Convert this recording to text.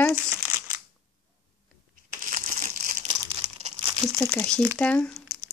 Esta cajita.